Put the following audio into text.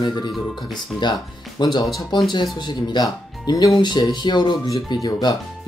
전해드리도록 하겠습니다. 먼저 첫 번째 소식입니다. 임영웅 씨의 히어로 뮤직비디오가